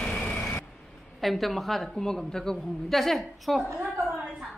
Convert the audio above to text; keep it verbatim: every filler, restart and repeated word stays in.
ꯑꯩ ꯑꯝꯇ ꯃꯈꯥꯗ ꯀꯨꯝꯃꯒ ꯑꯝꯇꯒ ꯍꯪꯒꯦ ꯗꯁꯦ ꯁꯣ।